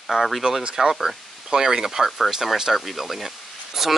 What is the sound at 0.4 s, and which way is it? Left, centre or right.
Speech, centre.